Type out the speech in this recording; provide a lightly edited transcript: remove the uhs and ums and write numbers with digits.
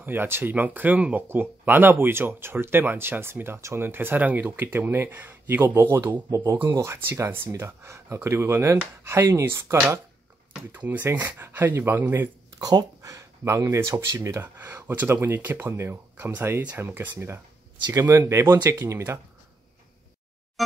야채 이만큼 먹고, 많아 보이죠? 절대 많지 않습니다. 저는 대사량이 높기 때문에 이거 먹어도 뭐 먹은 것 같지가 않습니다. 그리고 이거는 하윤이 숟가락, 우리 동생 하윤이 막내 컵, 막내 접시입니다. 어쩌다 보니 이렇게 펐네요. 감사히 잘 먹겠습니다. 지금은 네 번째 끼니입니다.